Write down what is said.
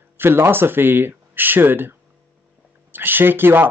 Philosophy should shake you up.